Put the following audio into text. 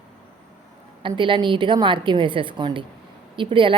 అంత ఇలా నీట్గా మార్కింగ్ వేసేసుకోండి. ఇప్పుడు ఎలా